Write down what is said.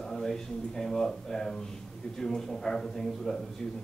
Animation became a lot, you could do much more powerful things with it. It was using